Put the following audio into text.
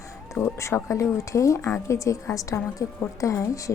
তো সকালে উঠেই আগে যে কাজটা আমাকে করতে হয়।